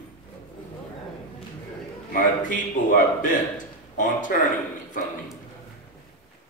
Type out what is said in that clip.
My people are bent on turning from me.